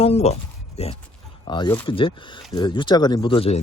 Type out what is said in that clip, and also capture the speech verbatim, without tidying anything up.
거, 예. 아, 옆 이제 유자간이 묻어져 있는.